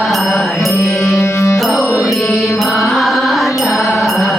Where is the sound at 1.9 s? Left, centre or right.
Left.